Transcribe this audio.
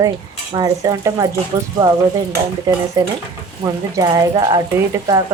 మాడేసామంటే మజ్జిగ పులుసు బాగోదండి. అందుకనేసి ముందు జాయిగా అటు ఇటు కాకుండా.